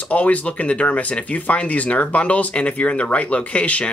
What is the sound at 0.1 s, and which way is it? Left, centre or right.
Speech, left.